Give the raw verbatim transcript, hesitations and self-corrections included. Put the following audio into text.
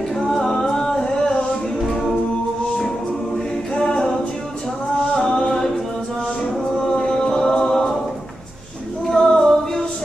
I held you, held you tight, 'cause I love, love you.